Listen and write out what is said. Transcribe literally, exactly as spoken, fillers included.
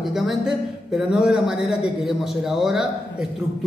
Lógicamente, pero no de la manera que queremos hacer ahora, estructurada.